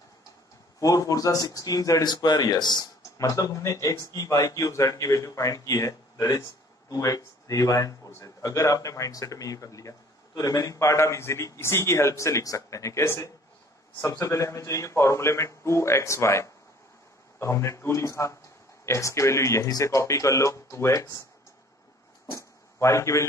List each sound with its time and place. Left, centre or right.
0.7 s a man's voice: left
2.0 s speech: left
3.2 s a man's voice: left
22.3 s a sound: left